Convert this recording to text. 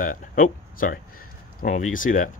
That. Oh, sorry. I don't know if you can see that.